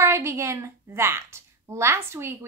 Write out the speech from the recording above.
I begin that, last week